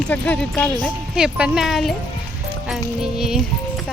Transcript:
घरी चाललंय, हे पण नाही आले आणि.